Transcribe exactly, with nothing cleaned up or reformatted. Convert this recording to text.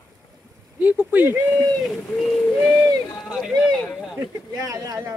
Ih, kupi. Ya, ya, ya.